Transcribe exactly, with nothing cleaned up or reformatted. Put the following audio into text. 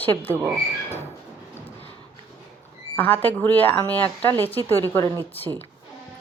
Shape দেব। হাতে ঘুরিয়ে আমি একটা লেচি তৈরি করে নিচ্ছি।